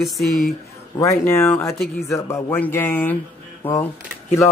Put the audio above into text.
See, right now, I think he's up by one game. Well, he lost.